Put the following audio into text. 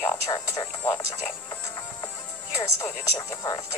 Turned 31 today. Here's footage of the birthday.